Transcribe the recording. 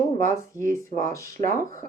У вас є ваш шлях.